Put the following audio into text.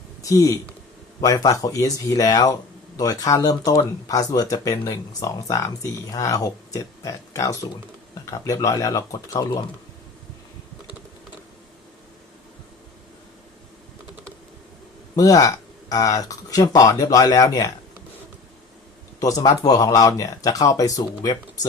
ที่ Wi-Fi ของ ESP แล้ว โดยค่าเริ่มต้น Password จะเป็น 1 2 3 4 5 6 7 8 9 0 นะครับ เรียบร้อยแล้วเรากดเข้าร่วม เมื่อ เชื่อมต่อเรียบร้อยแล้วเนี่ย ตัวสมาร์ทโฟนของเราเนี่ยจะเข้าไปสู่เว็บ